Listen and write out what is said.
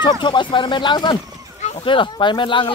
ឈប់ឈប់ឲ្យ Spider-Man ឡើងសិន។ OK ដល់ Spider-Man ឡើង។